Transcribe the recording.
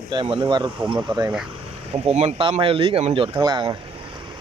ใจหมดนึกว่ารถผมมันตอนแรกนะของผมมันปั๊มไฮดรอลิกอะมันหยดข้างล่างอะ